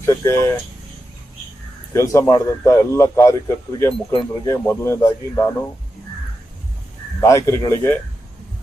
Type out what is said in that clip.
ಪಕ್ಷಕ್ಕೆ ಕೆಲಸ ಮಾಡಿದಂತ ಎಲ್ಲ ಕಾರ್ಯಕರ್ತರಿಗೆ, ಮುಖಂಡರಿಗೆ, ಮೊದಲನೇದಾಗಿ ನಾನು ನಾಯಕರುಗಳಿಗೆ.